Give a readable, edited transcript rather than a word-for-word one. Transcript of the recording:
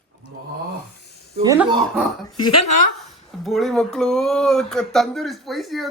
ಏನ ಏನ? ಬೋಳಿ ಮಕ್ಕಳು, ತಂದೂರಿ ಸ್ಪೈಸಿ.